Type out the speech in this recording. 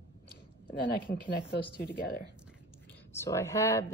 And then I can connect those two together. So I have